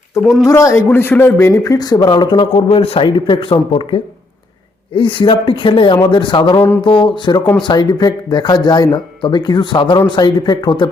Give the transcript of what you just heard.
তো বন্ধুরা, এগুলি ছিল এর বেনিফিটস। এবার আলোচনা করবো এর সাইড ইফেক্ট সম্পর্কে। এই সিরাপটি খেলে আমাদের সাধারণত সেরকম সাইড ইফেক্ট দেখা যায় না, তবে কিছু সাধারণ সাইড ইফেক্ট হতে